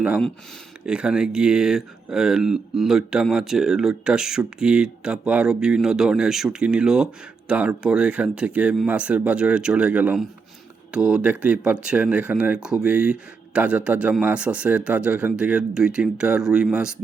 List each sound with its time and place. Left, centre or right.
0.0 s speech: centre